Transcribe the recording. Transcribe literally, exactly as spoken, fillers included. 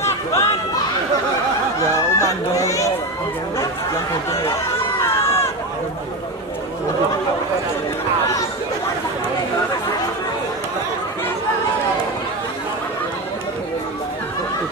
Ya, Umando yang bonceng ya.